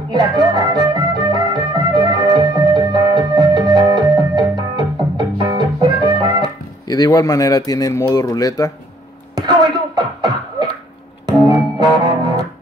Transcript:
Y la Chola. Y de igual manera tiene el modo ruleta.